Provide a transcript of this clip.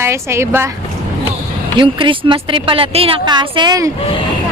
Tayo sa iba. Yung Christmas tree pala, te, ng castle.